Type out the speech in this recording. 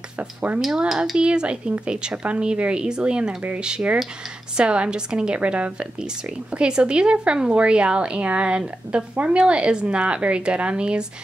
The formula of these, I think they chip on me very easily and they're very sheer. So I'm just going to get rid of these three. Okay, so these are from L'Oreal and the formula is not very good on these.